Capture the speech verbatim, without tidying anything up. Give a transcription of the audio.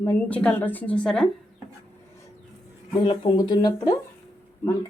మంచి కలర్ వచ్చింది చూసారా? ఇలా పొంగుతున్నప్పుడు మనకి.